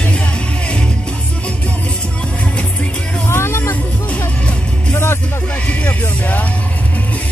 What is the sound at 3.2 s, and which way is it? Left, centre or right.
Vehicle, left.